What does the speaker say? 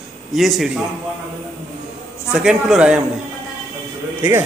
ये सीढ़ी है, सेकेंड फ्लोर आए हमने, ठीक है।